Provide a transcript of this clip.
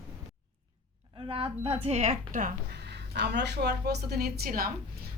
রাত বাজে 1টা, আমরা শোয়ার প্রস্তুতি নিচ্ছিলাম।